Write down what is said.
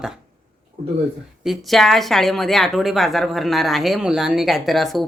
कुठं जायचं? तिच्या शाळेमध्ये आठवडी बाजार भरणार आहे. मुलांनी काहीतरी असं.